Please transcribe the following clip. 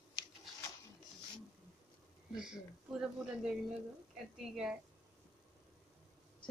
पूरा पूरा देखने दो, कहती क्या है।